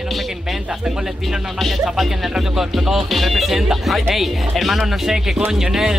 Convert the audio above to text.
No sé qué inventas, tengo el estilo normal que el chaval que en el radio coge y representa. Ey, hermano, no sé qué coño en el